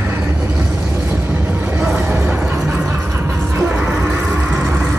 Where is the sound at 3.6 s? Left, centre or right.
Right.